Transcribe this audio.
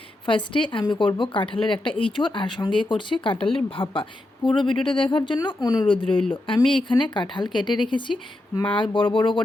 ফার্স্টে আমি করব কাঁঠালের একটা এঁচোড় আর সঙ্গে করছি কাঁঠালের ভাপা। পুরো ভিডিওটা দেখার জন্য অনুরোধ রইল। আমি এখানে কাঁঠাল কেটে রেখেছি, মা বড় বড় করে।